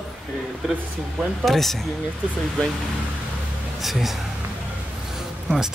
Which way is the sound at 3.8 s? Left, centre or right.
Centre.